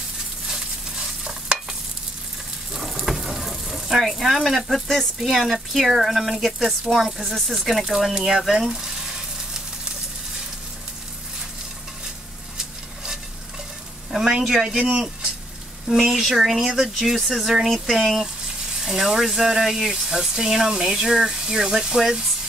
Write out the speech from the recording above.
Alright, now I'm going to put this pan up here and I'm going to get this warm because this is going to go in the oven. Now mind you, I didn't measure any of the juices or anything. I know risotto, you're supposed to, measure your liquids.